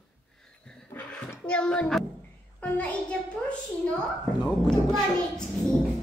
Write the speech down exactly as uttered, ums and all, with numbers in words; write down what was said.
Ona ide prší, no? No, bude pršať. Paničky.